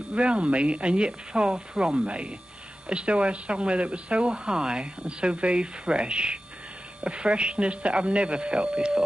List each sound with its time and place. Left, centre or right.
0.1 s speech: right